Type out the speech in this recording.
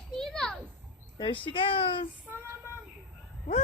There she goes. Mom.